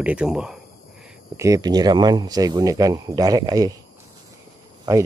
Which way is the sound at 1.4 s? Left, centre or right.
Centre.